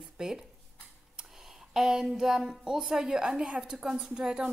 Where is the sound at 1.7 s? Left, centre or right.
Centre.